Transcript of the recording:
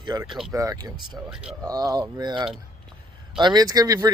You got to come back and stuff. I go, oh man. I mean, it's going to be pretty.